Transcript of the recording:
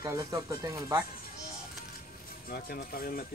Gotta lift up the thing on the back. No, es que no está bien metido.